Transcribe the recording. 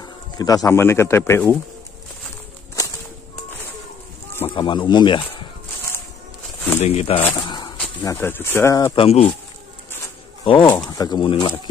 Kita sampai ini ke TPU, makaman umum ya. Penting kita ini ada juga bambu. Oh, ada kemuning lagi.